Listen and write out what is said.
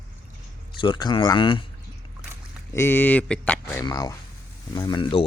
ส่วนข้างหลัง เอ๊ะไปตัดอะไรมาวะทำไมมันโด